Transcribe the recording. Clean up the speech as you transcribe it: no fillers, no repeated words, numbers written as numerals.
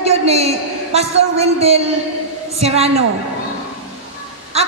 Yun ni Pastor Wendell Serrano.